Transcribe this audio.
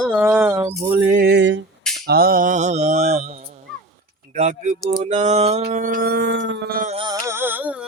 বলে আর ডাকবো না।